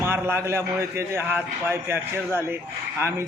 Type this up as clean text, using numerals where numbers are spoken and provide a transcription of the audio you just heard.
मार लागल्यामुळे त्याचे हात पाय फ्रॅक्चर झाले. आम्ही.